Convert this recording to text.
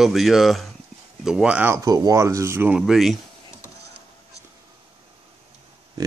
The output wattage is going to be.